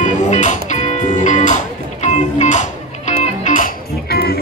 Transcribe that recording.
(no speech)